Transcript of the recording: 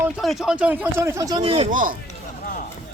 천천히 천천히 천천히 천천히. 좋아.